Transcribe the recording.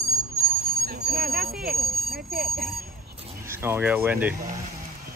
Yeah, that's it. That's it. It's gonna get windy.